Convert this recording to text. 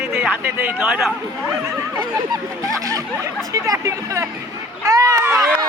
হাতে দেই, লয় না।